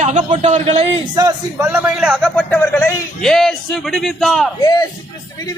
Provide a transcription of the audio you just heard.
அகப்பட்டவர்களை பிசாசின் வல்லமையிலே அகப்பட்டவர்களை இயேசு விடுவித்தார். இயேசு கிறிஸ்து.